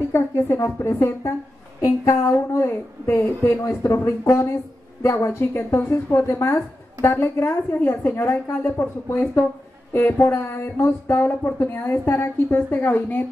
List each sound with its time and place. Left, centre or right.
0.1 s a woman's voice: left